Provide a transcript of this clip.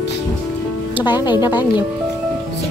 Nó bán đây, nó bán nhiều.